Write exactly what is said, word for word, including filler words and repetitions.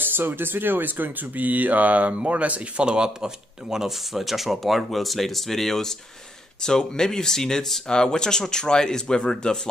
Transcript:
So this video is going to be uh, more or less a follow-up of one of uh, Joshua Bardwell's latest videos. So maybe you've seen it. Uh, what Joshua tried is whether the